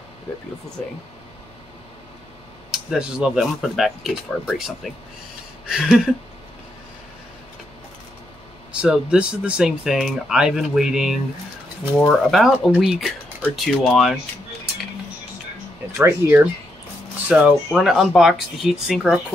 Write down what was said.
That beautiful thing. That's just lovely. I'm gonna put it back in case before I break something. So this is the same thing I've been waiting for about a week or two on. It's right here. So we're gonna unbox the heatsink real